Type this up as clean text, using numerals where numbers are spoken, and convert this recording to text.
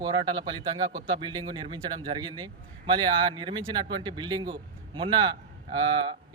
పోరాటాల ఫలితంగా కొత్త బిల్డింగు నిర్మించడం జరిగింది. మళ్ళీ ఆ నిర్మించినటువంటి బిల్డింగు మొన్న